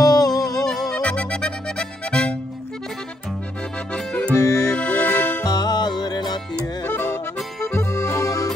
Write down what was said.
Dejó mi padre la tierra.